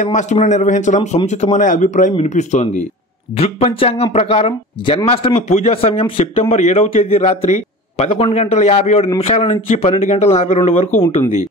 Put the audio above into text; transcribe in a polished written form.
జన్మాష్టమిని నిర్వహించడం సముచితమనే అభిప్రాయం వినిపిస్తోంది. దృక్పంచాంగం ప్రకారం జన్మాష్టమి పూజా సమయం సెప్టెంబర్ 7వ తేదీ రాత్రి 11:57 నుంచి 12:42 వరకు ఉంటుంది.